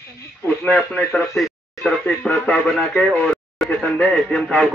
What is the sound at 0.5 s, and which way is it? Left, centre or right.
Speech, centre.